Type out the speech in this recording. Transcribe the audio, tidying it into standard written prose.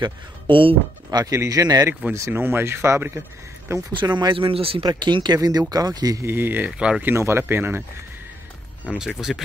Ou aquele genérico, vamos dizer assim, não mais de fábrica. Então funciona mais ou menos assim para quem quer vender o carro aqui. E é claro que não vale a pena, né? A não ser que você